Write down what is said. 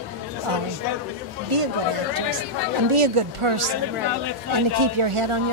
Be a good actress and be a good person and to keep your head on your